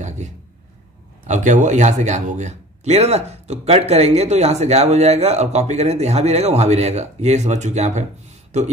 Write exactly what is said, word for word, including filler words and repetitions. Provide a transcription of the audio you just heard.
आगे। अब क्या हुआ, यहाँ से गायब हो गया। क्लियर है ना। तो कट करेंगे तो यहाँ से गायब हो जाएगा और कॉपी करेंगे तो यहाँ भी रहेगा वहाँ भी रहेगा, ये समझ चुके हैं आप। तो।